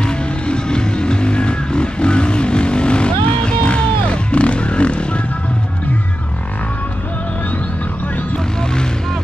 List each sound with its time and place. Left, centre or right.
0.0 s vehicle: left